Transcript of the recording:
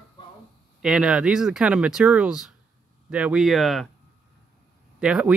And these are the kind of materials that we